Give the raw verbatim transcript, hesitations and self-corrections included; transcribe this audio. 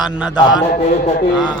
अन्नदान. आपल्या सेवेसाठी.